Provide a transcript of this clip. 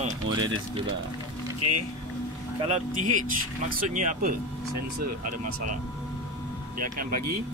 Oh, dia ada situ lah. Okey. Kalau TH maksudnya apa? Sensor ada masalah. Dia akan bagi.